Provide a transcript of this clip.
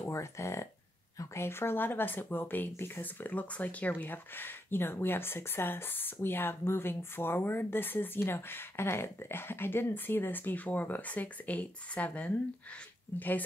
Worth it. Okay, for a lot of us it will be, because it looks like here we have, you know, we have success, we have moving forward. This is, you know, and I didn't see this before, but 6, 8, 7. Okay,